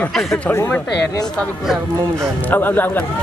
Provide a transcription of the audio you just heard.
Movement त हेर्ने नि, सबै कुरा मुभमेन्ट हेर्ने।